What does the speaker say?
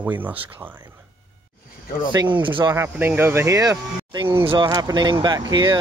We must climb. Things are happening over here. Things are happening back here.